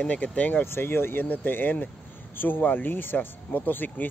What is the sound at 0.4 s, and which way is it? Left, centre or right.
Speech, left.